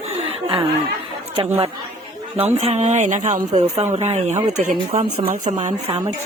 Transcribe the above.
จังหวัด หนองคายนะคะอำเภอเฝ้าไร่เขาก็จะเห็นความสมัครสมานสามัคคี